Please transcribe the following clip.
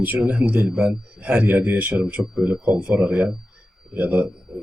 için önemli değil. Ben her yerde yaşarım. Çok böyle konfor arayan ya da